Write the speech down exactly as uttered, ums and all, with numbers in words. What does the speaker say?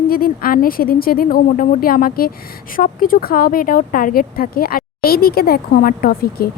যেদিন আনে সেদিন সেদিন ও মোটামুটি আমাকে সব কিছু খাওয়াবে, এটা ওর টার্গেট থাকে। আর এইদিকে দেখো আমার টফিকে।